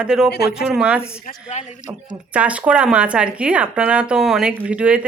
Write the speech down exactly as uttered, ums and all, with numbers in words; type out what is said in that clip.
আমাদেরও প্রচুর মাছ চাষ করা মাছ আর কি। আপনারা তো অনেক ভিডিওতে।